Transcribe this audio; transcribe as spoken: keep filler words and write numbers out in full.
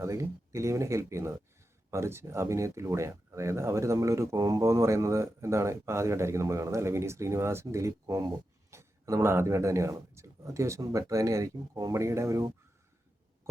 അല്ലെങ്കിൽ ദിലീപിനെ ഹെൽപ്പ് ചെയ്യുന്നത്, മറിച്ച് അഭിനയത്തിലൂടെയാണ്. അതായത് അവർ തമ്മിലൊരു കോംബോ എന്ന് പറയുന്നത് എന്താണ്, ഇപ്പോൾ ആദ്യമായിട്ടായിരിക്കും നമ്മൾ കാണുന്നത് അല്ലെ? വിനീത് ശ്രീനിവാസൻ ദിലീപ് കോംബോ അത് നമ്മൾ ആദ്യമായിട്ട് തന്നെയാണ് കാണുന്നത്. ചിലപ്പോൾ അത്യാവശ്യം ബെറ്റർ തന്നെയായിരിക്കും. കോമഡിയുടെ ഒരു.